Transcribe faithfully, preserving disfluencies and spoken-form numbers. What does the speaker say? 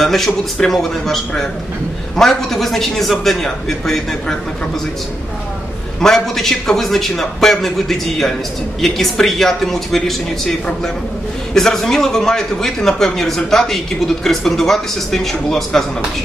На що буде спрямований ваш проєкт. Має бути визначені завдання відповідної проєктної пропозиції. Має бути чітко визначено певні види діяльності, які сприятимуть вирішенню цієї проблеми. І зрозуміло, ви маєте вийти на певні результати, які будуть кореспондуватися з тим, що було сказано вище.